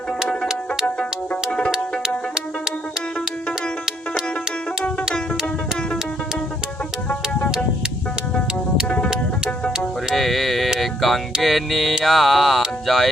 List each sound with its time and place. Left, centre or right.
1.5 s music: left
7.1 s music: left
10.2 s mantra: centre
10.8 s music: centre
12.0 s speech: centre